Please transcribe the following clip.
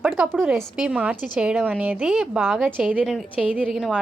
ఎప్పటికప్పుడు రెసిపీ మార్చి చేయడం అనేది బాగా చేయి తిరిగిన.